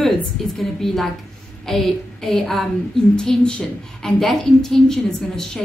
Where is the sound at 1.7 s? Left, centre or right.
Centre.